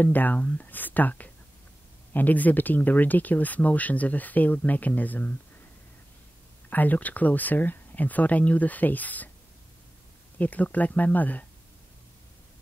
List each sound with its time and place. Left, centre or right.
0.0 s speech: left
6.7 s speech: left
10.3 s speech: centre